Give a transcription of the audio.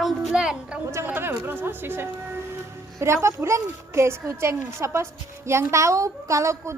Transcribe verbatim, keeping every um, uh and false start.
Rong bulan, rong bulan. Kucing Wetenge berapa sasi sih? Berapa bulan, guys, kucing? Siapa yang tahu kalau.